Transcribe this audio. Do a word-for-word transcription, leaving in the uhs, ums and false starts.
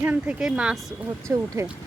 এখান থেকে মাছ হচ্ছে উঠে।